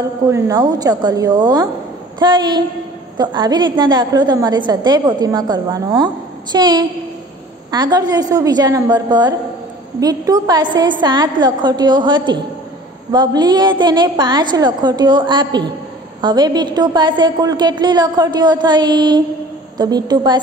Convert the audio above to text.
કુલ 9 ચકલીઓ થઈ. તો આવી રીતના દાખલો તમારે સ્વાધ્યાય પોથીમાં કરવાનો છે. આગળ જોઈશું બીજા નંબર પર. બિટ્ટુ પાસે 7 લખોટીઓ હતી. બબલીએ તેને 5 લખોટીઓ આપી. હવે બિટ્ટુ પાસે કુલ કેટલી લખોટીઓ થઈ? તો બિટ્ટુ પાસે